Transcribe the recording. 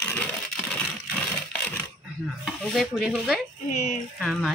हाँ, हो गए, पूरे हो गए। हाँ।